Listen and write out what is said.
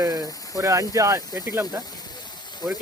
ஒரு 5 6 8 கிலோமீட்டர். ஒரு.